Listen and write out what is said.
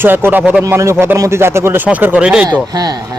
কোটা মাননীয় প্রধানমন্ত্রী যাতে করে এটা সংস্কার করে, এটাই তো। হ্যাঁ।